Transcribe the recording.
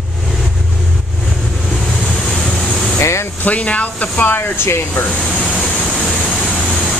And clean out the fire chamber.